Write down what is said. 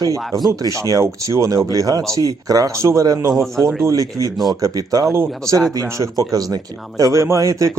Внутрішні аукціони облігацій, крах суверенного фонду ліквідного капіталу, серед інших показників. Ви маєте